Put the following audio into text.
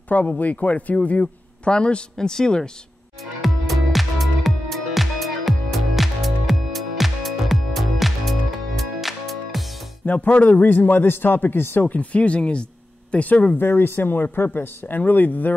Probably quite a few of you, primers and sealers. Now, part of the reason why this topic is so confusing is they serve a very similar purpose, and really they're